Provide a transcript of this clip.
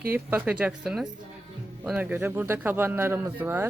Giyip bakacaksınız. Ona göre burada kabanlarımız var.